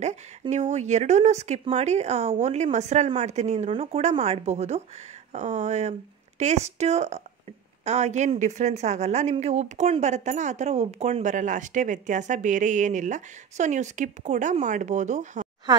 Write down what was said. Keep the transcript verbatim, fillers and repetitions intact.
ನೀವು ಎರಡೂ ಸ್ಕಿಪ್ ಮಾಡಿ ಓನ್ಲಿ ಮೊಸರಲ್ಲಿ ಮಾಡ್ತೀನಿ ಅಂದ್ರೂ ಕೂಡ ಮಾಡಬಹುದು. ಟೇಸ್ಟ್ ಏನು ಡಿಫ್ರೆನ್ಸ್ ಆಗಲ್ಲ, ನಿಮಗೆ ಉಬ್ಕೊಂಡು ಬರುತ್ತಲ್ಲ ಆ ಥರ ಉಬ್ಕೊಂಡು ಬರಲ್ಲ, ಅಷ್ಟೇ ವ್ಯತ್ಯಾಸ, ಬೇರೆ ಏನಿಲ್ಲ. ಸೊ ನೀವು ಸ್ಕಿಪ್ ಕೂಡ ಮಾಡ್ಬೋದು.